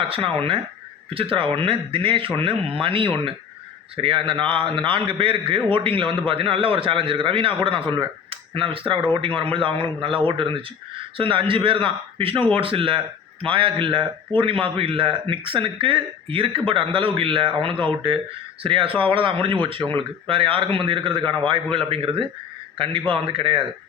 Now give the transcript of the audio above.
அர்ச்சனா 1, விசித்ரா 1, தினேஷ் 1, மணி 1. சரியா? இந்த 4 பேருக்கு ஓட்டிங்கில் வந்து பார்த்தீங்கன்னா நல்ல ஒரு சேலஞ்ச் இருக்குது. ரவீனா கூட நான் சொல்லுவேன், ஏன்னா விசித்ராவோட ஓட்டிங் வரும்பொழுது அவங்களும் நல்லா ஓட்டு இருந்துச்சு. ஸோ இந்த 5 பேர் தான். விஷ்ணுக்கு ஓட்ஸ் இல்லை, மாயாக்கு இல்லை, பூர்ணிமாவுக்கும் இல்லை, நிக்சனுக்கு இருக்குது, பட் அந்தளவுக்கு இல்லை, அவனுக்கும் அவுட்டு. சரியா? ஸோ அவ்வளோதான், முடிஞ்சு போச்சு உங்களுக்கு. வேறு யாருக்கும் வந்து இருக்கிறதுக்கான வாய்ப்புகள் அப்படிங்கிறது கண்டிப்பாக வந்து கிடையாது.